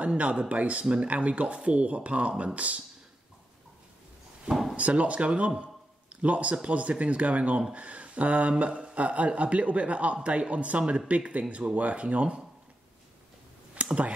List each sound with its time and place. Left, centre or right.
0.2 s speech: right
4.7 s speech: right
5.6 s a sound: right
6.7 s speech: right
8.6 s speech: right
13.8 s a sound: right